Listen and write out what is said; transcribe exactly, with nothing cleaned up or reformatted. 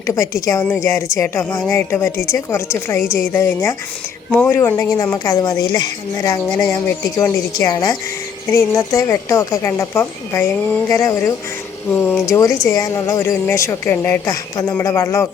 ഇട്ട് പറ്റിക്കാമെന്ന് വിചാരിച്ചു കേട്ടോ. മാങ്ങ ഇട്ട് പറ്റിച്ച് കുറച്ച് ഫ്രൈ ചെയ്ത് കഴിഞ്ഞാൽ മോരും ഉണ്ടെങ്കിൽ നമുക്കത് മതിയില്ലേ. അന്നേരം അങ്ങനെ ഞാൻ വെട്ടിക്കൊണ്ടിരിക്കുകയാണ്. ഇനി ഇന്നത്തെ വെട്ടമൊക്കെ കണ്ടപ്പം ഭയങ്കര ഒരു ജോലി ചെയ്യാനുള്ള ഒരു ഉന്മേഷമൊക്കെ ഉണ്ട് കേട്ടോ. അപ്പം നമ്മുടെ വള്ളമൊക്കെ.